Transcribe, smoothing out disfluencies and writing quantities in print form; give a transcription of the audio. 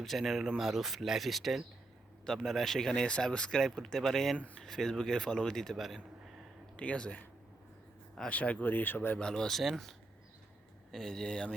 Channel হলো মারুফ lifestyle. তো আপনারা সেখানে সাবস্ক্রাইব করতে পারেন, ফেসবুকে ফলো দিতে পারেন, ঠিক আছে। আশা করি সবাই ভালো আছেন। এই যে আমি।